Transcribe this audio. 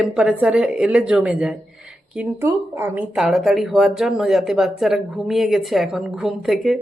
টেম্পারেচারে এলে জমে যায়। কিন্তু আমি তাড়াতাড়ি হওয়ার জন্য, যাতে বাচ্চারা ঘুমিয়ে গেছে এখন ঘুম থেকে।